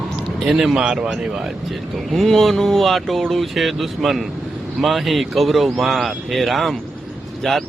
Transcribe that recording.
એને મારવાની વાત છે. તો હું આ ટોળું છે દુશ્મન, માહી કૌરવ માર, હે રામ જાત.